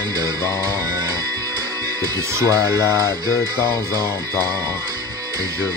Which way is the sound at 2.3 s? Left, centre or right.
Right.